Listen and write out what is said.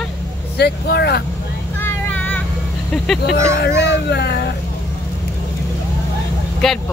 Say Kora. Kora. Kora River. Good boy.